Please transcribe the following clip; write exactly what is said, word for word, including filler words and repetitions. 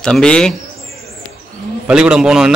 தம்பி, பள்ளிக்கூடம் போகணும்.